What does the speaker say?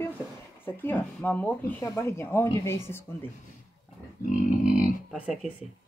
Isso aqui, ó, mamou que encheu a barriguinha. Onde veio se esconder? Pra se aquecer.